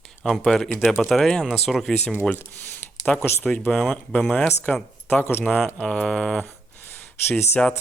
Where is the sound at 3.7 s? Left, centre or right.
Centre.